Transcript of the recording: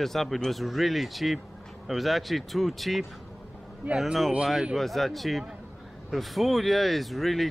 Us up. It was really cheap. It was actually too cheap. I don't know why it was that cheap. The food here is really